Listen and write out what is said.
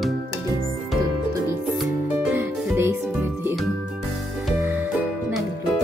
Today's video. Nagluto.